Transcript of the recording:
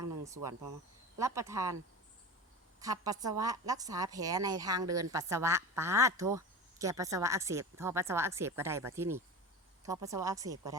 หนึ่งส่วนพอรับประทาน ขับปัสสาวะรักษาแผลในทางเดินปัสสาวะป้าดโทแก่ปัสสาวะอักเสบท่อปัสสาวะอักเสบก็ได้บัดที่นี่ ท่อปัสสาวะอักเสบก็ได้